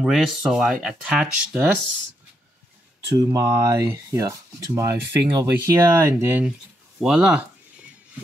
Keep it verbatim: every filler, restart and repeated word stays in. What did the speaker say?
Rest, so I attach this to my yeah to my thing over here, and then voila.